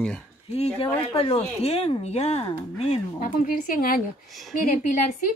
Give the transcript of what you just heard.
Sí, ya voy para los 100, ya mismo. Va a cumplir 100 años. Miren, Pilarcita.